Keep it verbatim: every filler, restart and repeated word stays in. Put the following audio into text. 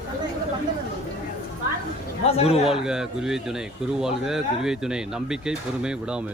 குரு வாழ்க, குருவே துணை. குரு வாழ்க, குருவே துணை. நம்பிக்கை, பொறுமை, விடாமை.